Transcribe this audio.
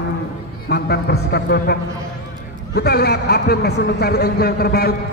Mantan Persikad Depok. Kita lihat Apin masih mencari angle terbaik.